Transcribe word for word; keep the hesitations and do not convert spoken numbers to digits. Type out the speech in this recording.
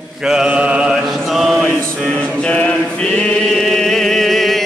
Căci noi suntem fii.